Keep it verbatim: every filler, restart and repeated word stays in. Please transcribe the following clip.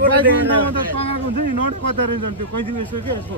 बाइकमा ठाउँमा त टँगाएको हुन्छ नि, नट कता रहेछ त्यो कैँची यसो के यसको।